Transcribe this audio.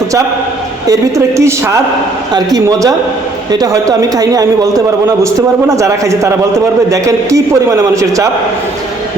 চাপ, এর ভিতরে কি স্বাদ আর কি মজা, এটা হয়তো আমি খাইনি, আমি বলতে পারবো না, বুঝতে পারবো না, যারা খাইছে তারা বলতে পারবে। দেখেন কি পরিমাণে মানুষের চাপ।